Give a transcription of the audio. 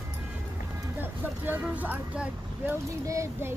The builders are done building it. They